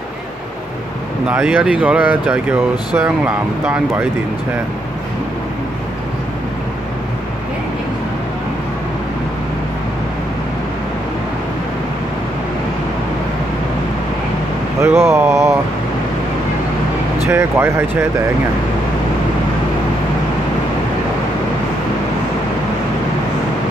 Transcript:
嗱，依家呢個呢，就係叫湘南單軌電車。佢嗰個車軌喺車頂嘅。